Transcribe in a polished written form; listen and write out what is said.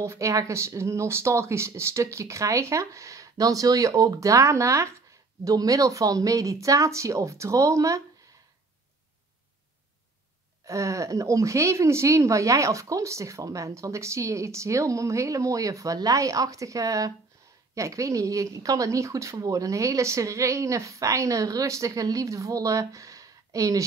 Of ergens een nostalgisch stukje krijgen, dan zul je ook daarna door middel van meditatie of dromen een omgeving zien waar jij afkomstig van bent. Want ik zie iets heel, hele mooie valleiachtige, ja, ik weet niet, ik kan het niet goed verwoorden. Een hele serene, fijne, rustige, liefdevolle energie.